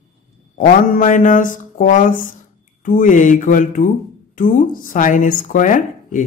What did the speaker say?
1 minus cos 2a equal to 2 sin square a।